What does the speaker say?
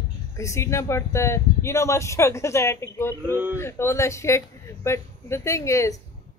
घसीटना पड़ता है. You know my struggles I had to go through, all that shit. But the thing is,